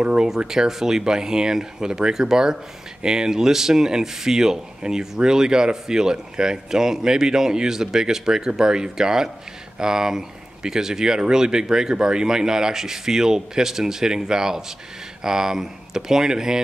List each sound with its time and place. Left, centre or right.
0.0 s speech: centre
0.5 s speech: centre